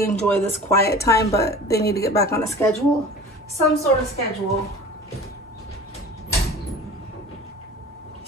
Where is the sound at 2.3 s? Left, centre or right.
Centre.